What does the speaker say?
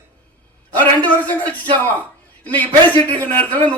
அவர் 2 வருஷம் கழிச்சு சாவான். இன்னைக்கு பேசிட்டு இருக்க நேரத்தில்.